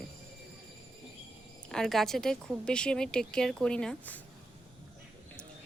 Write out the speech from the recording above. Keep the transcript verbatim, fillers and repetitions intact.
আর গাছেতে খুব বেশি আমি টেক কেয়ার করি না।